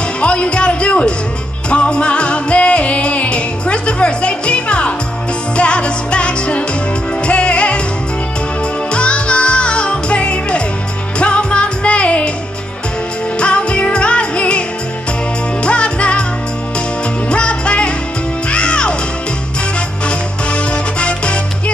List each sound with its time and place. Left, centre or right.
0.2 s music: left
8.9 s music: left
13.4 s music: left
15.6 s music: left
17.3 s music: left
20.1 s music: left